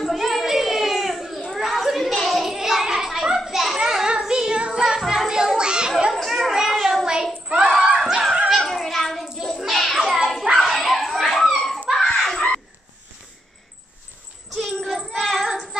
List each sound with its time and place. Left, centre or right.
0.1 s a sound: centre
3.3 s child singing: centre
5.0 s a sound: centre
5.6 s children playing: centre
6.1 s chatter: centre
6.7 s child singing: centre
7.6 s screaming: centre
8.6 s cat: centre
9.2 s hands: centre
9.6 s children playing: centre
10.5 s dog: centre
12.2 s a sound: centre
14.5 s a sound: centre
14.9 s child singing: centre